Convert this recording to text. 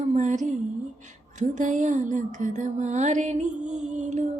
మరి హృదయాల కథ మారే నీలో.